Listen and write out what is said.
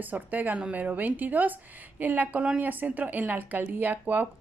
Ortega número 22, en la Colonia Centro, en la Alcaldía.